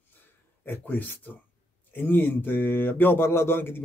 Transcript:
È questo. E niente, abbiamo parlato anche di